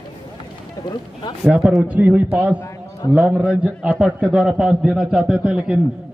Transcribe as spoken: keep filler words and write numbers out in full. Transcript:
यहाँ पर उछली हुई पास, long range effort के द्वारा पास देना चाहते थे, लेकिन।